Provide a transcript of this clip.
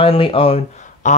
Finally own.